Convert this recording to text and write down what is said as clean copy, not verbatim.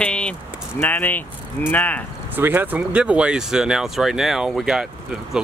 $19.99. So we have some giveaways to announce right now. We got the